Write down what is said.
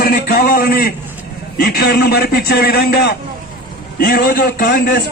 కావాలని హిట్లర్ను మరిపించే విధంగా ఈ రోజు కాంగ్రెస్.